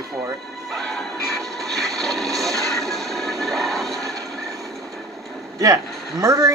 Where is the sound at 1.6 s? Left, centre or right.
Centre.